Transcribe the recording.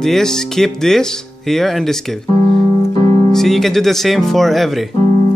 This, keep this here and this keep. See, you can do the same for every.